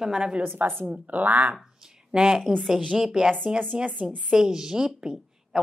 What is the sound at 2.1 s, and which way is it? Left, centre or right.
A woman's voice, right.